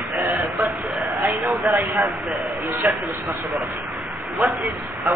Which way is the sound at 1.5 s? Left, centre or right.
Centre.